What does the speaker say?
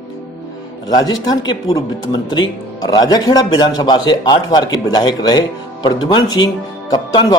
राजस्थान के पूर्व वित्त मंत्री राजाखेड़ा विधानसभा से 8 बार के विधायक रहे प्रद्युमन सिंह कप्तान।